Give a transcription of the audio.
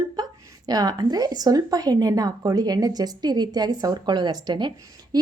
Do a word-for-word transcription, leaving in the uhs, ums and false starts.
ಅಂದರೆ ಸ್ವಲ್ಪ ಎಣ್ಣೆನ ಹಾಕ್ಕೊಳ್ಳಿ. ಎಣ್ಣೆ ಜಸ್ಟ್ ಈ ರೀತಿಯಾಗಿ ಸವರ್ಕೊಳ್ಳೋದಷ್ಟೇ. ಈ.